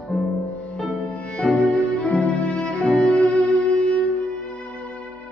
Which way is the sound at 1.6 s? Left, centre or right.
Left.